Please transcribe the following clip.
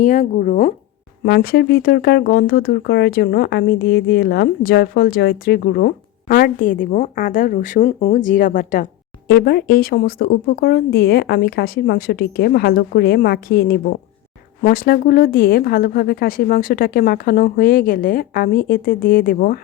ধনিয়া গুঁড়ো। মাংসের ভিতরকার গন্ধ দূর করার জন্য আমি দিয়ে দিলাম জয়ফল জয়ত্রী গুঁড়ো। আর দিয়ে দেব আদা, রসুন ও জিরা বাটা। এবার এই সমস্ত উপকরণ দিয়ে আমি খাসির মাংসটিকে ভালো করে মাখিয়ে নিব। মশলাগুলো দিয়ে ভালোভাবে খাসির মাংসটাকে মাখানো হয়ে গেলে আমি এতে দিয়ে দেব।